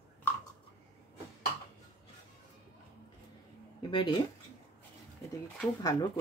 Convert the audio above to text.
এবারে এটাকে খুব ভালো।